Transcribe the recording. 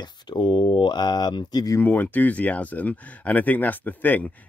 Or give you more enthusiasm. And I think that's the thing.